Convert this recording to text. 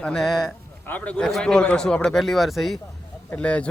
અને એક્સપ્લોર કરશું. આપણે પહેલી વાર સહી એટલે.